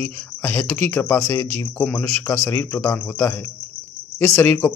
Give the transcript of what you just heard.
अहेतुकी कृपा से जीव को मनुष्य का शरीर प्रदान होता है। इस शरीर को।